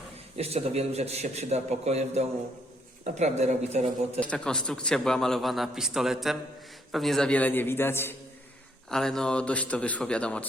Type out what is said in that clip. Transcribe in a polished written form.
Jeszcze do wielu rzeczy się przyda, pokoje w domu. Naprawdę robi to robotę. Ta konstrukcja była malowana pistoletem. Pewnie za wiele nie widać, ale no dość to wyszło, wiadomo.